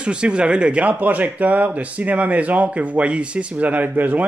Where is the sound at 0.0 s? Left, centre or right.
Right.